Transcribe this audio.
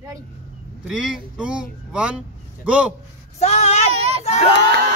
3 2 1 go.